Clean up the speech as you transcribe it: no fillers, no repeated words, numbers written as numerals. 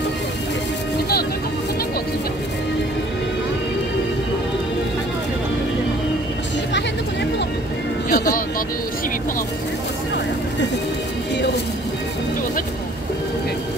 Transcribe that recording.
끝날 것 같은데? 씨발 핸드폰 1% 남았어. 야, 나도 12% 남았어. 싫어요? 귀여워. 저거 살짝 봐. 오케이.